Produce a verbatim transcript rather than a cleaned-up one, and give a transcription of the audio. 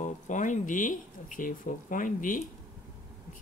Point D. Okey, four point D.